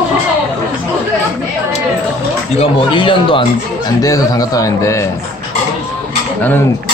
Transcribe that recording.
네가 뭐 1년도 안 돼서 담갔다 했는데 나는.